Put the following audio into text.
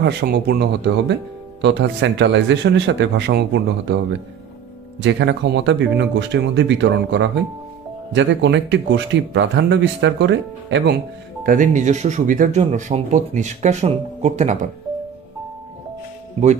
ভারসাম্যপূর্ণ হতে হবে তথা সেন্ট্রালাইজেশনের সাথে ভারসাম্যপূর্ণ হতে হবে, যেখানে ক্ষমতা বিভিন্ন গোষ্ঠীর মধ্যে বিতরণ করা হয় যাতে কোনো একটি গোষ্ঠী প্রাধান্য বিস্তার করে এবং তাদের নিজস্ব সুবিধার জন্য সম্পদ নিষ্কাশন করতে না পারে। বই।